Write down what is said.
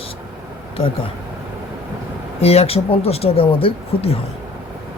টাকা। এই 150 টাকা আমাদের ক্ষতি হয়।